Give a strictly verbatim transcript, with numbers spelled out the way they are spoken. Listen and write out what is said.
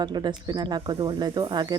ಡಸ್ಟ್ಬಿನಲ್ಲಿ ಹಾಕೋದು ಒಳ್ಳೆಯದು. ಹಾಗೆ.